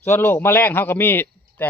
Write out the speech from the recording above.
ส่วนโรคแมลงเขาก็มี